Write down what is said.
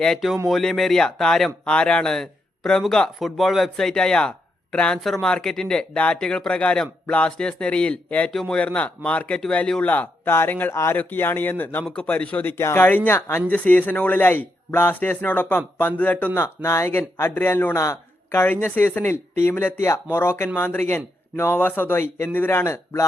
ഏറ്റവും മൂല്യമേറിയ താരം ആരാണ്? പ്രമുഖ ഫുട്ബോൾ വെബ്സൈറ്റായ ട്രാൻസ്ഫർ മാർക്കറ്റിന്റെ ഡാറ്റകൾ പ്രകാരം ബ്ലാസ്റ്റേഴ്സ് നിരയിൽ ഏറ്റവും ഉയർന്ന മാർക്കറ്റ് വാല്യൂ ഉള്ള താരങ്ങൾ ആരൊക്കെയാണ് എന്ന് നമുക്ക് പരിശോധിക്കാം. കഴിഞ്ഞ 5 സീസണുകളിലായി ബ്ലാസ്റ്റേഴ്സിനോടൊപ്പം പന്ത് തട്ടുന്ന നായകൻ അഡ്രിയാൻ ലൂണ, കഴിഞ്ഞ സീസണിൽ ടീമിലെത്തിയ മൊറോക്കൻ മാന്ത്രികൻ നോവ സദോയ് എന്നിവരാണ്.